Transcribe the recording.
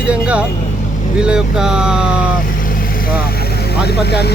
విధంగా వీళ్ళ యొక్క ఆధిపత్యాన్ని.